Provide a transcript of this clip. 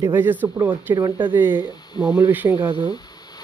Devices ఇప్పుడు work చేయడం అంటే అది మామూలు విషయం కాదు.